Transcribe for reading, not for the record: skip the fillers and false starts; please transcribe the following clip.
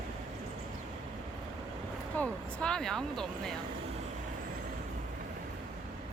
사람이 아무도 없네요.